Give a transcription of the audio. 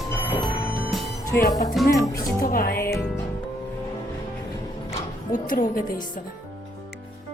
저희 아파트는 visitor가 아예 못 들어오게 돼 있어요.